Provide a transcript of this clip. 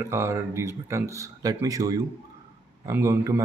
Are these buttons. Let me show you. I'm going to